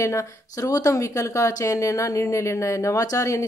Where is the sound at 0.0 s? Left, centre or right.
Left.